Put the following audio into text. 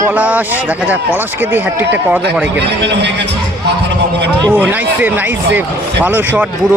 পলাশ, দেখা যাক পলাশকে দিয়ে হ্যাট্রিকটা করাতে পারে কিনা। ও nice save, nice save, ভালো শট। বুড়ো।